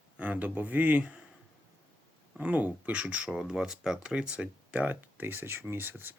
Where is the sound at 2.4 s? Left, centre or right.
Right.